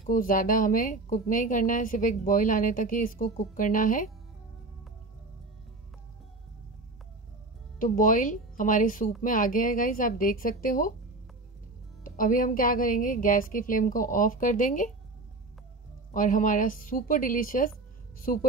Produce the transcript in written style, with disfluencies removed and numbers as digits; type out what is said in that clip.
इसको ज़्यादा हमें कुक नहीं करना है, सिर्फ एक बॉईल आने तक ही इसको कुक करना है। तो बॉईल हमारे सूप में आ गया है गाइस, आप देख सकते हो। तो अभी हम क्या करेंगे, गैस की फ्लेम को ऑफ कर देंगे और हमारा super delicious super